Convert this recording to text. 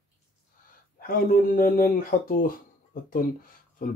نحاولوا نحطوا الطن.